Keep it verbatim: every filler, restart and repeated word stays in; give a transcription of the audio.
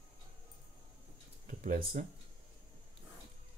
Replace.